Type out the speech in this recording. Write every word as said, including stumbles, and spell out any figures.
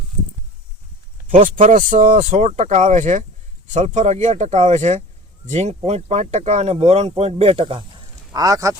Phosphorus સોળ ટકા આવે છે, સલ્ફર અગિયાર ટકા આવે છે, ઝીંક પોઈન્ટ પાંચ ટકા અને બોરોન પોઈન્ટ બે ટકા. આ ખાતર.